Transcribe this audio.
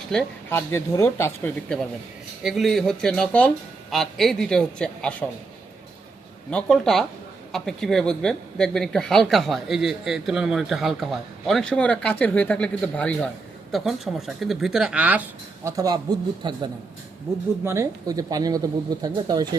আসলে হাত দিয়ে ধরেও টাচ করে দেখতে পারবেন। এগুলি হচ্ছে নকল আর এই দুইটা হচ্ছে আসল। নকলটা আপনি কীভাবে বুঝবেন? দেখবেন একটু হালকা হয়, এই যে তুলনামূলক একটু হালকা হয়। অনেক সময় ওরা কাচের হয়ে থাকলে কিন্তু ভারী হয়, তখন সমস্যা। কিন্তু ভিতরে আঁশ অথবা বুদবুদ থাকবে না। বুদবুদ মানে ওই যে পানির মতো বুদবুদ থাকবে, তবে সেই।